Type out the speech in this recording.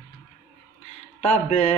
طاب.